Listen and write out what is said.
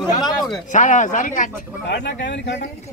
सारी, सारी काट। काटना क्या नहीं काटना।